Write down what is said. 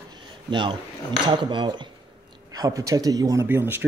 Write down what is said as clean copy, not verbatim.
Now, we talk about how protected you want to be on the street.